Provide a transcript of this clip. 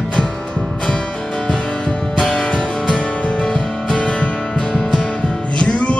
You